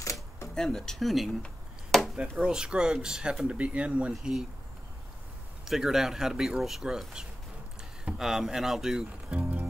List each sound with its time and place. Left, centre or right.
0.6 s speech: centre
1.0 s speech: centre
1.9 s chop: centre
2.3 s speech: centre
3.4 s speech: right
4.2 s speech: centre
5.7 s speech: centre
9.3 s music: right